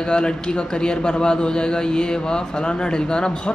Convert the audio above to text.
लड़की का करियर बर्बाद हो जाएगा, ये वह फलाना ढिलकाना, बहुत।